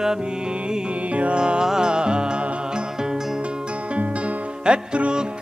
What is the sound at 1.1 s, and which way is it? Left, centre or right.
Music, right.